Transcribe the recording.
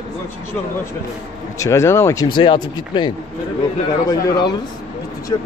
Buradan çıkış var, buradan çıkacağız. Çıkacaksın ama kimseyi atıp gitmeyin. Yok yok, arabayı ileri alırız. Gittikçe.